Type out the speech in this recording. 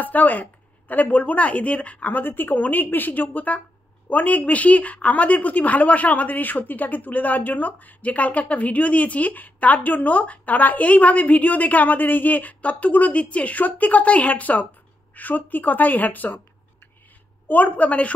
কাজটাও এক। তাহলে বলবো না এদের আমাদের থেকে অনেক বেশি যোগ্যতা, অনেক বেশি আমাদের প্রতি ভালোবাসা, আমাদের এই সত্যিটাকে তুলে দেওয়ার জন্য। যে কালকে একটা ভিডিও দিয়েছি, তার জন্য তারা এইভাবে ভিডিও দেখে আমাদের এই যে তথ্যগুলো দিচ্ছে, সত্যি কথাই হ্যাটসঅফ, সত্যি কথাই হ্যাটসঅফ। ওর মানে।